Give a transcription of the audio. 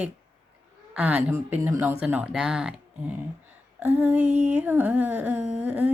ข อ่านทำเป็นทำนองเสนาะได้ เอ้ยเอ้